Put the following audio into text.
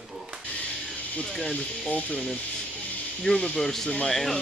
What kind of alternate universe am I in?